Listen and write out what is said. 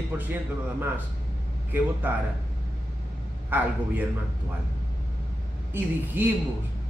Nada más que votara al gobierno actual. Y dijimos